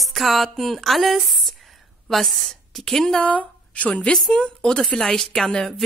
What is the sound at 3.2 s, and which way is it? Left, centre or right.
A woman's voice, left.